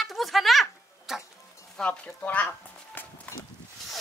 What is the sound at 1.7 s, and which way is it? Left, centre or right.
Speech, centre.